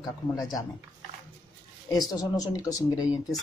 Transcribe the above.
Como la llamen. Estos son los únicos ingredientes.